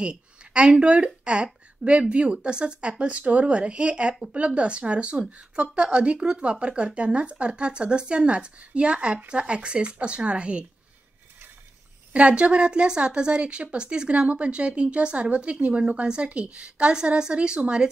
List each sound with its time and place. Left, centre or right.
0.0 s a sound: right
0.7 s speech: right
12.1 s speech: right